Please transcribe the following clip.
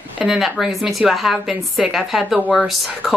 And then that brings me to, I have been sick. I've had the worst cold.